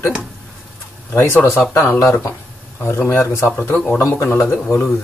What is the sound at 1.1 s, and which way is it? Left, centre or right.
Speech, left.